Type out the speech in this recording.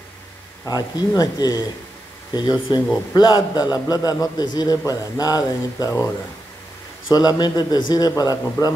Aquí no es que yo tengo plata, la plata no te sirve para nada en esta hora. Solamente te sirve para comprar.